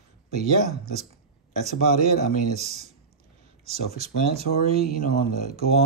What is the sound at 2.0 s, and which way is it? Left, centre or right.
Speech, right.